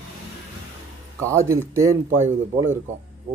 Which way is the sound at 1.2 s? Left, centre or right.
Centre.